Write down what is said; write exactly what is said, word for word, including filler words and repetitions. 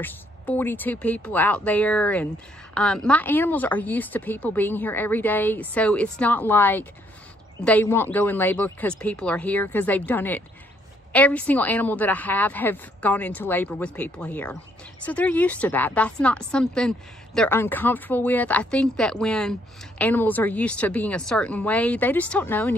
There's forty-two people out there, and um, my animals are used to people being here every day. So it's not like they won't go in labor because people are here, because they've done it. Every single animal that I have have gone into labor with people here. So they're used to that. That's not something they're uncomfortable with. I think that when animals are used to being a certain way, they just don't know any.